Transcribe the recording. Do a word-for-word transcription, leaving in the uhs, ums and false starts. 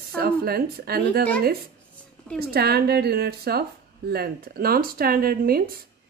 Of length. Another one is standard units of length. Non-standard means